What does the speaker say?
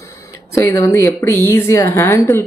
so இதை வந்து எப்படி ஈஸியாக ஹேண்டில்